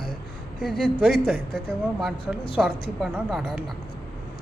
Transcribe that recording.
हे जे द्वैत आहे त्याच्यामुळे माणसाला स्वार्थीपणा नाडायला लागतो.